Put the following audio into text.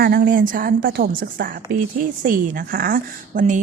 นักเรียนชั้นประถมศึกษาปีที่ 4 นะคะ วันนี้